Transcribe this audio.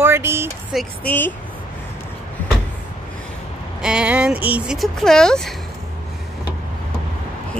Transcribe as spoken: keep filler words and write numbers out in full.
forty, sixty, and easy to close.